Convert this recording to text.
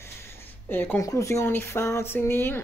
Conclusioni facili.